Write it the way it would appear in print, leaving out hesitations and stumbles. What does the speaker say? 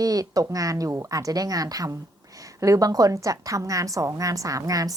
ตกงานอยู่อาจจะได้งานทำ หรือบางคนจะทำงาน2งาน3งาน